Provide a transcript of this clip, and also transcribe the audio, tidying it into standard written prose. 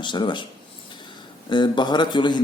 Var. Baharat yolu.